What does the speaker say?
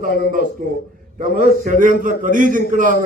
आनंद असतो. त्यामुळे षडयंत्र कधीही जिंकणार.